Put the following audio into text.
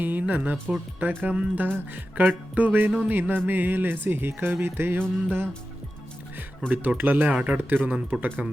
ನನ್ನ ಪುಟ್ಟ ಕಂದ, ಕಟ್ಟುವೆನು ನಿನ್ನ ಮೇಲೆ ಸಿಹಿ ಕವಿತೆಯೊಂದ. ನೋಡಿ, ತೊಟ್ಲಲ್ಲೇ ಆಟ ಆಡ್ತಿರೋ ನನ್ನ ಪುಟ್ಟ ಕಂದ.